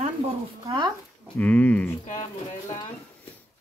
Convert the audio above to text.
Borówka. Morela.